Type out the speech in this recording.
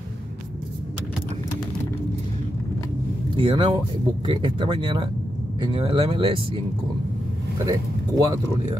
Y de nuevo busqué esta mañana en el MLS y encontré 4 unidades.